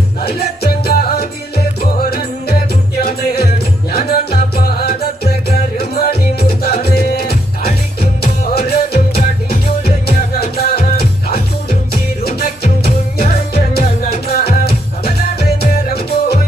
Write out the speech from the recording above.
നല്ല ചങ്കാവിലെ പോരന്റെ കുട്ടിയാണ് ഞാനണ്ട പാടത്തെ കരുമണി മുത്താണ്. കളിക്കും പോരനും കടിഞ്ഞൂല് ഞാനണ്ട കാക്കൂടും ചിരുതയ്ക്കും കുഞ്ഞാ ഞാനണ്ട. കടലാടെ നേരം പോയി.